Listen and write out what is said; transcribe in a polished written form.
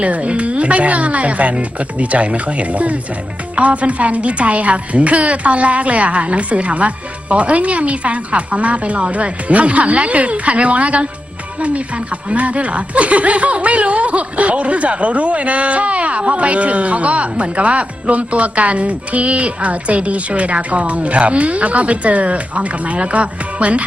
เลย ไปเมืองอะไรอะคะ แฟนๆก็ดีใจไหมเขาเห็นแล้วเขาดีใจไหม อ๋อแฟนๆดีใจค่ะ คือตอนแรกเลยอะค่ะ หนังสือถามว่าบอกว่าเอ้ยเนี่ยมีแฟนคลับพม่าไปรอด้วยคำถามแรกคือหันไปมองหน้ากันเรามีแฟนคลับพม่าด้วยเหรอ ไม่รู้ เขารู้จักเราด้วยนะ ใช่ค่ะ พอไปถึงเขาก็เหมือนกับว่ารวมตัวกันที่เจดีชเวดากอง ครับ แล้วก็ไปเจอออมกับไม้แล้วก็เหมือน